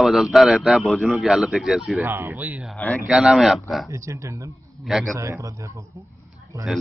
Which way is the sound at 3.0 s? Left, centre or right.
Centre.